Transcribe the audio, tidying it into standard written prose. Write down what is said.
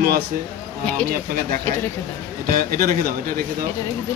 আছে, আমি আপনাকে দেখাই। এটা রেখে দাও, এটা রেখে দাও, এটা রেখে দাও।